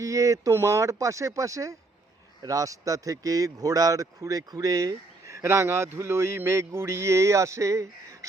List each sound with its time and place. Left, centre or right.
0.0 s speech: right